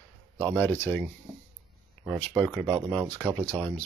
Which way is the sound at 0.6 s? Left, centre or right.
Centre.